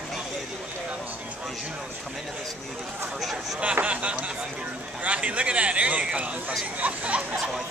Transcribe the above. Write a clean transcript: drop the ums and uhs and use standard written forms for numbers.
What he did, as you know, to come into this league as a first-year starter and go undefeated in the Pac-10, Right, look at that. There you go. really kind of unprecedented. And so I